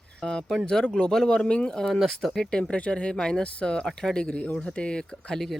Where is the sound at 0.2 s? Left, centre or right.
Centre.